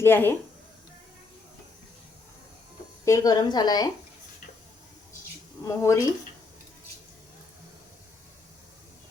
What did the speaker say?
आहे. तेल गरम झालं आहे. मोहरी.